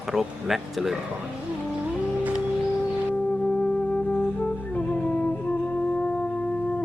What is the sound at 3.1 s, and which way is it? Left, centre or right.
Music, left.